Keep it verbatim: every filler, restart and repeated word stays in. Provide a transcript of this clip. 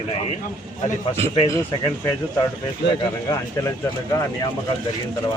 అది first phase, second phase, third phase ప్రకారంగా అంచెలంచెలుగా నియామకాలు జరిగిన తర్వాత.